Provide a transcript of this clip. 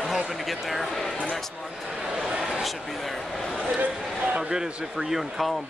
I'm hoping to get there the next month. Should be there. How good is it for you and Colin?